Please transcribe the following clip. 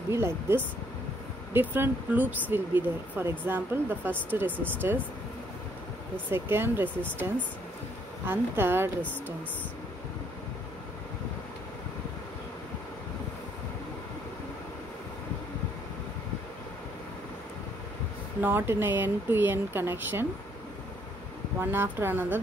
Be like this. Different loops will be there. For example, the first resistance, the second resistance and third resistance. Not in a end-to-end connection, one after another.